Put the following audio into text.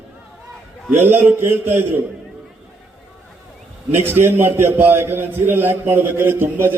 ಎಲ್ಲರೂ ಕೇಳ್ತಾ ಇದ್ರು, ನೆಕ್ಸ್ಟ್ ಏನ್ ಮಾಡ್ತೀಯಪ್ಪ? ಯಾಕಂದ್ರೆ ನಾನು ಸೀರಿಯಲ್ ಆಕ್ಟ್ ಮಾಡ್ಬೇಕಾದ್ರೆ ತುಂಬಾ ಜನ.